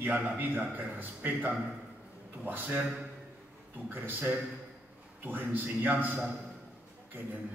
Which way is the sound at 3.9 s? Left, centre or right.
Right.